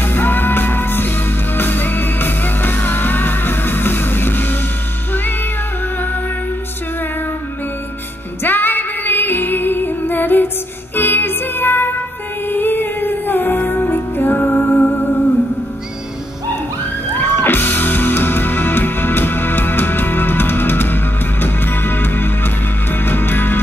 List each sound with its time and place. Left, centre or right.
0.0 s music: left
8.4 s female singing: left
11.0 s music: left
17.2 s music: left